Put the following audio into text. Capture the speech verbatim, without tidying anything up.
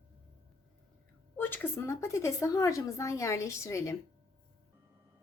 Uç kısmına patatesli harcımızdan yerleştirelim.